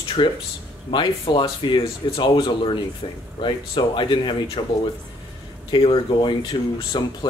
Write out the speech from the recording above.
Trips, my philosophy is it's always a learning thing, right? So I didn't have any trouble with Taylor going to some place.